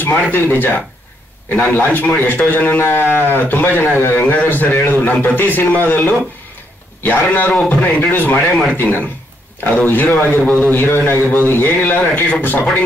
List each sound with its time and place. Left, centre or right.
0.0 s a man's voice: left
8.4 s speech: centre
8.7 s speech: left